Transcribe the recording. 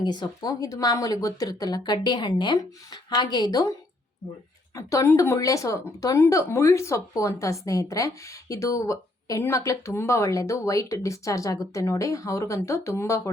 ಸೊಪ್ಪು ಇದು ಮಾಮೂಲಿ ಗೊತ್ತಿರುತ್ತಲ್ಲ, ಕಡ್ಡಿ ಹಣ್ಣೆ. ಹಾಗೆ ಇದು ತೊಂಡು ಮುಳ್ಳು ಸೊಪ್ಪು ಅಂತ ಸ್ನೇಹಿತರೆ. ಇದು ಹೆಣ್ಮಕ್ಳಿಗೆ ತುಂಬ ಒಳ್ಳೆಯದು. ವೈಟ್ ಡಿಸ್ಚಾರ್ಜ್ ಆಗುತ್ತೆ ನೋಡಿ, ಅವ್ರಿಗಂತೂ ತುಂಬ.